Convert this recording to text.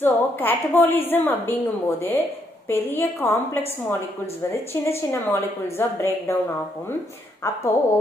So catabolism அப்படிங்கும்போது பெரிய complex molecules வந்து சின்ன சின்ன மாலிகூல்ஸாக பிரேக் டவுன் ஆகும். அப்போது